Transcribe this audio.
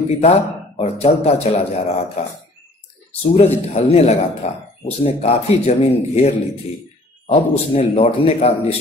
पीता और चलता चला जा रहा था। सूरज ढलने लगा था। उसने काफी जमीन घेर ली थी। अब उसने लौटने का।